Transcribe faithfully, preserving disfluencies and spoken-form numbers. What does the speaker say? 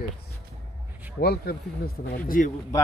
Wall thickness. Ji.